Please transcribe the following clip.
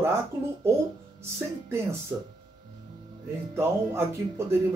Oráculo ou sentença. Então, aqui poderíamos